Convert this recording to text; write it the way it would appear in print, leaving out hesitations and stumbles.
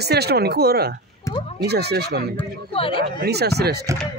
श्रेष्ठ भन्ने को हो र? निशा श्रेष्ठ भन्ने, निशा श्रेष्ठ।